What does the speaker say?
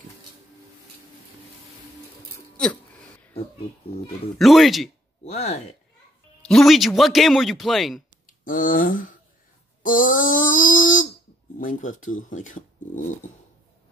Luigi! What? Luigi, what game were you playing? Minecraft 2. Like, whoa.